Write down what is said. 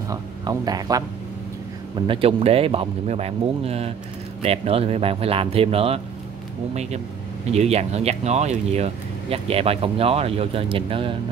Không đạt lắm. Mình nói chung đế bọng thì mấy bạn muốn đẹp nữa thì mấy bạn phải làm thêm nữa, muốn mấy cái nó dữ dằn hơn, dắt ngó vô nhiều, dắt vài ba cọng ngó rồi vô cho nhìn nó.